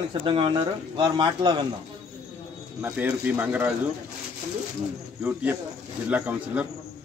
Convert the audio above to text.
సిద్ధంగా ఉన్నారు. వారి మాటలో విందాం. నా పేరు పి మంగరాజు, యూటీఎఫ్ జిల్లా కౌన్సిలర్.